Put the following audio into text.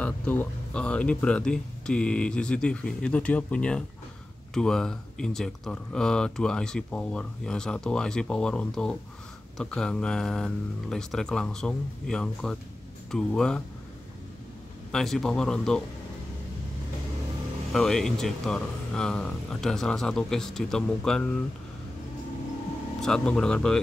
Satu, ini berarti di CCTV itu dia punya dua injektor, dua IC power. Yang satu IC power untuk tegangan listrik langsung, yang kedua IC power untuk PoE injektor. Ada salah satu case ditemukan saat menggunakan PoE.